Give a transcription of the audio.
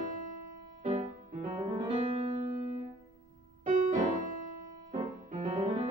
(no speech)